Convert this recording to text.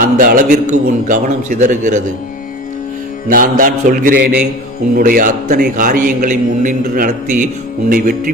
அந்த அளவிற்கு உன் கவனம் சிதறுகிறது. நான் தான் சொல்கிறேனே, உன்னுடைய அத்தனை காரியங்களை முன்னின்று நடத்தி உன்னை வெற்றி.